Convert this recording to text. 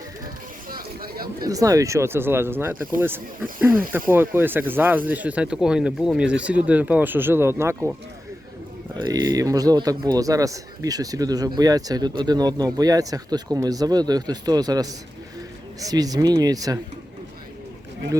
Не знаю, від чого це залежить. Знаєте, колись такого якогось як заздрість, щось навіть такого і не було. Мені здається, всі люди, напевно, що жили однаково. І, можливо, так було. Зараз більшості люди вже бояться, один одного бояться, хтось комусь завидує, хтось того. Зараз світ змінюється.